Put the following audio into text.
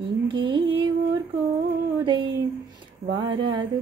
இங்கே ஓர் கோதை வாராது.